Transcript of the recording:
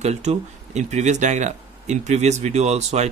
Equal to, in previous diagram, in previous video also I